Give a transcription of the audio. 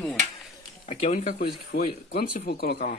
Aqui a única coisa que foi, quando você for colocar uma